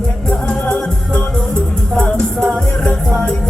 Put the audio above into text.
แข่งขันรอลุ้นตามสายรักสาย